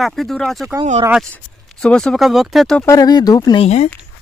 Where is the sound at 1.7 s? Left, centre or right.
Centre.